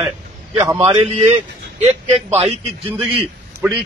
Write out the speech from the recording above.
है कि हमारे लिए एक एक भाई की जिंदगी बड़ी।